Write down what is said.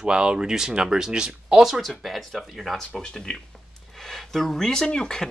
Well, reducing numbers, and just all sorts of bad stuff that you're not supposed to do. The reason you can